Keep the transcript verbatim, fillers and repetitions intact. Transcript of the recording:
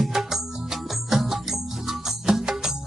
(no speech)